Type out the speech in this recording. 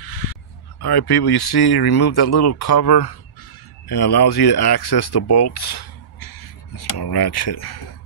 All right, people, you see, remove that little cover and allows you to access the bolts. That's my ratchet.